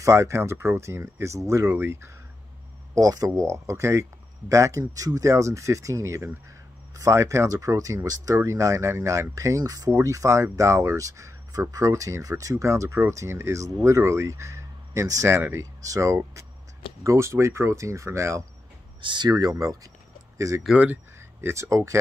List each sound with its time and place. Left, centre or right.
0.0 s speech: right
2.9 s speech: right
15.3 s speech: right
15.6 s speech: right
18.9 s speech: right
20.7 s speech: right